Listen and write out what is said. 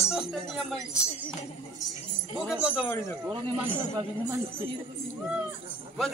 दोस्ते नी अम्माई। बुके मत दवाड़ी दे।